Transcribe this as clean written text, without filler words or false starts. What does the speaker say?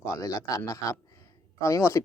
ก่อนเลยละกันนะครับ ก็มีหมด